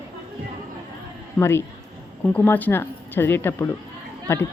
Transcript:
మరి కుంకుమార్చన చదివేటప్పుడు.